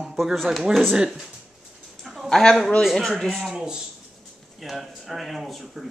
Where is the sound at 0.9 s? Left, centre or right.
Centre.